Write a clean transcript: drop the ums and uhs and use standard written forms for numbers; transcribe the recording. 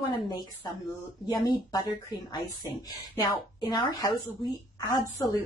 Want to make some yummy buttercream icing. Now, in our house, we absolutely